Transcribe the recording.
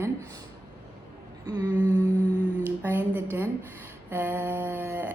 பயந்துட்டேன்.